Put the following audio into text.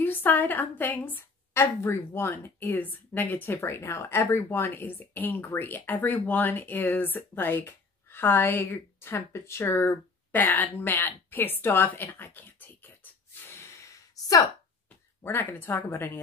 Decide on things. Everyone is negative right now. Everyone is angry. Everyone is like high temperature, bad, mad, pissed off, and I can't take it. So we're not going to talk about any